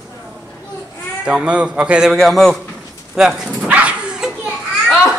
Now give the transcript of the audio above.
Don't move. Okay, there we go. Move. Look. Oh.